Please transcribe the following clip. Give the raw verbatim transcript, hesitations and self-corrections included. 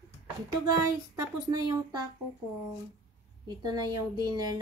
Ito guys, tapos na yung taco ko. Ito na yung dinner.